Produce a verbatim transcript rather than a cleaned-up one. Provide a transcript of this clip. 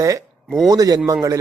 മൂന്ന് ജന്മങ്ങളിൽ.